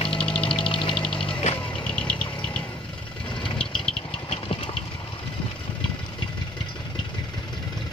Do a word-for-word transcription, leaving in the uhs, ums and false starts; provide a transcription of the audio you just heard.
(no speech)